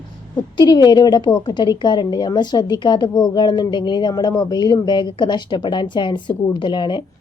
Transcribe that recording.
ഒത്തിരി പേര് ഇവിടെ പോക്കറ്റ് അടിക്കാറുണ്ട്. നമ്മൾ ശ്രദ്ധിക്കാതെ പോകുകയാണെന്നുണ്ടെങ്കിൽ നമ്മുടെ മൊബൈലും ബാഗൊക്കെ നഷ്ടപ്പെടാൻ ചാൻസ് കൂടുതലാണ്.